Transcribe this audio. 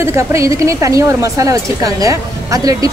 அதுக்கப்புறம் இதுக்குன்னே தனியாக ஒரு மசாலா வச்சுருக்காங்க. அதில் டிப்.